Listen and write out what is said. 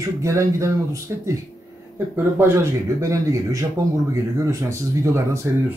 Çok gelen giden bir motosiklet değil. Hep böyle Bajaj geliyor, Benelli geliyor, Japon grubu geliyor. Görüyorsunuz yani siz videolardan seyrediyorsunuz.